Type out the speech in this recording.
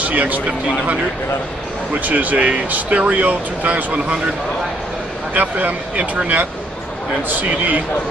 CX1500, which is a stereo 2x100 FM, internet, and CD.